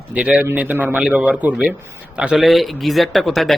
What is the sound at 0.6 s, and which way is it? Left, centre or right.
Speech, right.